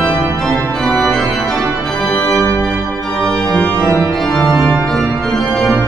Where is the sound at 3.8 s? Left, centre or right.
Right.